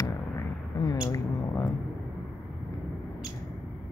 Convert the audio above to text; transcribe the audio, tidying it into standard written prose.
Alright, I'm gonna leave him alone.